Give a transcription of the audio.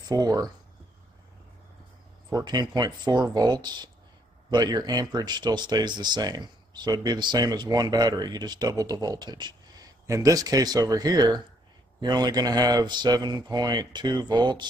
14.4 volts, but your amperage still stays the same. So it'd be the same as one battery, you just doubled the voltage. In this case over here, you're only going to have 7.2 volts.